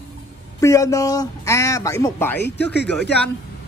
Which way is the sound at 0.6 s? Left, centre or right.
Centre.